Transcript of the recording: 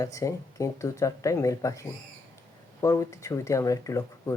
আছে, কিন্তু চারটাই মেল পাখি। পরবর্তী ছবিতে আমরা একটু লক্ষ্য করি।